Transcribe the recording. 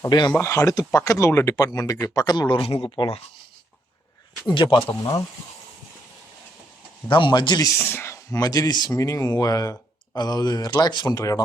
அப்படியே நம்ம அடுத்து பக்கத்தில் உள்ள டிபார்ட்மெண்ட்டுக்கு, பக்கத்தில் உள்ள ரூமுக்கு போகலாம். இங்கே பார்த்தோம்னா இதான் மஜ்லிஸ். மஜ்லிஸ் மீனிங் அதாவது ரிலாக்ஸ் பண்ணுற இடம்.